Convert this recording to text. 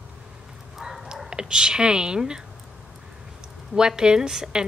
A chain, weapons and